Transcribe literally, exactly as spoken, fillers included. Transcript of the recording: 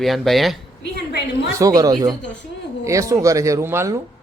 વિહાનભાઈ, હે? વિહાનભાઈને મસ્તી. શું કરો છો? બીજું તો શું હોય? એ શું કરે છે રૂમાલનું?